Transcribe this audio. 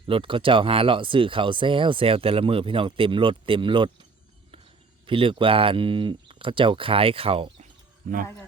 รถเขาเจ้าหาเลาะซื้อข้าวแซวแซวแต่ละมื้อพี่น้อง เต็มรถเต็มรถ พิลึกว่าอันเขาเจ้าขายข้าวเนาะ